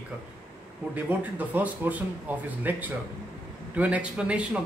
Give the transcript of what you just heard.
Who devoted the first portion of his lecture to an explanation of